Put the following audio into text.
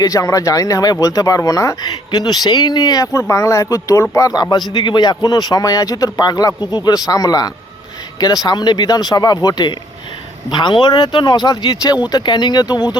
গেছে আমরা জানি না ভাই, বলতে পারবো না। কিন্তু সেই নিয়ে এখন বাংলা এখন তোলপাড়। আব্বাস সিদ্দিকী ভাই, এখনও সময় আছে, তোর পাগলা কুকুর করে সামলা। কেন সামনে বিধানসভা ভোটে ভাঙড়ে তো নওশাদ জিতছে, ও তো ক্যানিংয়ে তো ও তো।